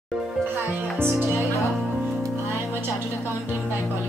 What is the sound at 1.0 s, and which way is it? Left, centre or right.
Speech, right.